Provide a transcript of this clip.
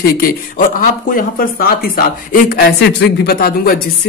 के। और आपको यहाँ पर साथ ही साथ एक ऐसी ट्रिक भी बता दूंगा जिससे